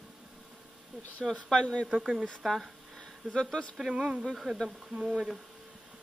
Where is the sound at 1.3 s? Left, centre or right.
Left.